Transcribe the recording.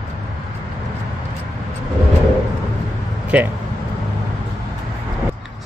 Okay.